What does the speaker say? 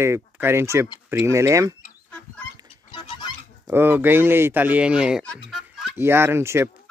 Care încep primele. Găinile italiene iar încep.